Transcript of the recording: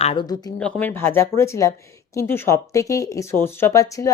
আরও 2-3 রকমের ভাজা করেছিলাম, কিন্তু সব থেকে এই শো স্টপার ছিল।